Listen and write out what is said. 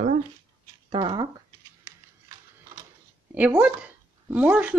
Так. И вот можно.